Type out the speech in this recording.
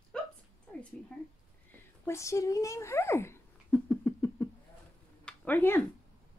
Oops, sorry, sweetheart. What should we name her? Or him?